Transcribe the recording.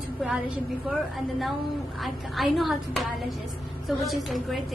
To put eyelashes before, and then now I know how to put eyelashes, so which is a great thing.